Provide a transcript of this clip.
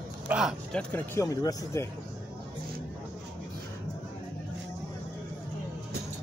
Ah, that's going to kill me the rest of the day.